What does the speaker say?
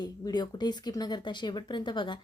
Video कुठेही skip न करता शेवटपर्यंत बघा.